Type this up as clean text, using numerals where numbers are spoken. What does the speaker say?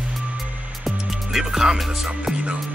Leave a comment or something, you know.